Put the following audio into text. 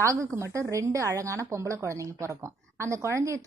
ராகுக்கு மட்டும் 2 அழகான பொம்பளை குழந்தைங்க பிறக்கும். அந்த குழந்தைய.